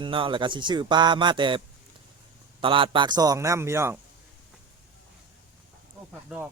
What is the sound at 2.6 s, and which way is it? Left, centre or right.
Speech, centre.